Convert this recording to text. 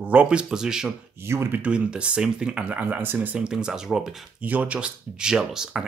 Robbie's position, you would be doing the same thing and saying the same things as Robbie. You're just jealous and